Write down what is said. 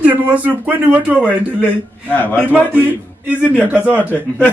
Jemo Soup, kwani watu hawaendelei? Ah, watu wako Imagine hivyo. hizi miaka zote.